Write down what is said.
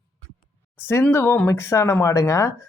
சிந்துவும் மிக்ஸான மாடுங்க.